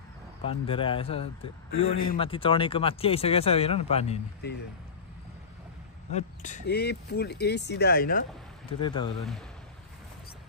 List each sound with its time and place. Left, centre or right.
0.4 s speech: centre
1.7 s speech: left
2.1 s speech: centre
6.1 s speech: left
8.8 s speech: centre